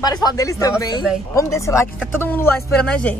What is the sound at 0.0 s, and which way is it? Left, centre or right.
Speech, centre.